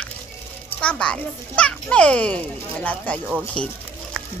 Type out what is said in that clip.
Somebody stop me when I tell you, okay.